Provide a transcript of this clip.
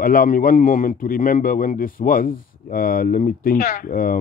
Allow me one moment to remember when this was. Let me think. Sure.